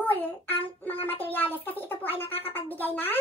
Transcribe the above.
Ang mga materyales kasi ito po ay nakakapagbigay ng